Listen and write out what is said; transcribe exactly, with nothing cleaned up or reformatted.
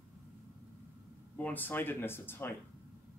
One-sidedness of type.